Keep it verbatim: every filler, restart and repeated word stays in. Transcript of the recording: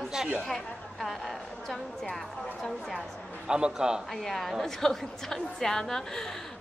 武器啊。呃呃，装甲，装甲是吗？ Armor car。哎呀，那种装甲呢。